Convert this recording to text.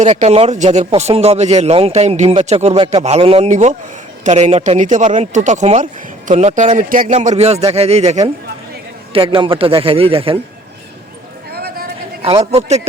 একটা নর যাদের পছন্দ হবে যে লং টাইম ডিম বাচ্চা করবো, একটা ভালো নর নিব, তারা এই নটটা নিতে পারবেন, তোতা খোমার। তো নটটার আমি tag number viewers দেখাই দিই, দেখেন ট্যাগ নাম্বারটা দেখাই দিই, দেখেন আমার প্রত্যেকটা।